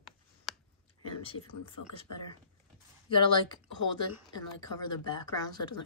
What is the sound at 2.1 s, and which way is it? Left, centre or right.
Speech, left.